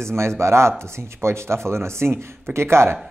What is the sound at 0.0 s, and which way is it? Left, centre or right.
A man's voice, right.